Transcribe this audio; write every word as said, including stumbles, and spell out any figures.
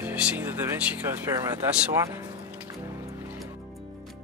You've seen the Da Vinci Code pyramid, that's the one.